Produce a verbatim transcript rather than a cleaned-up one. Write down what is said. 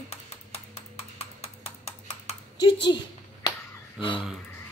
G G.